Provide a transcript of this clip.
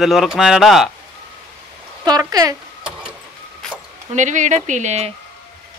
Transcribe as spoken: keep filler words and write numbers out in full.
തുറക്കണാരടാ? തുറക്ക്. ഉണ്ണീര് വീടെത്തിയില്ലേ?